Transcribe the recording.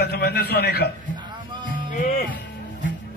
Tɛmɛ ne sɔnni kan.